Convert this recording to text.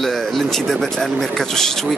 الانتدابات الآن الميركاتو الشتوي.